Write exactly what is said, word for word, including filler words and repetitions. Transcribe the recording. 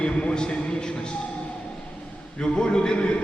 Боїмося вічності. Любу людину,